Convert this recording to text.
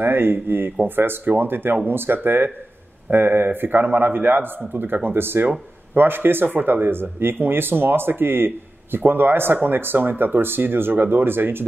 Né? E confesso que ontem tem alguns que até ficaram maravilhados com tudo que aconteceu. Eu acho que esse é o Fortaleza. E com isso mostra que quando há essa conexão entre a torcida e os jogadores, e a gente